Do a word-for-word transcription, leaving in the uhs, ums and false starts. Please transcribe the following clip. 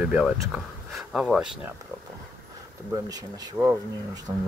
Białeczko. A właśnie, a propos. To byłem dzisiaj na siłowni, już tam.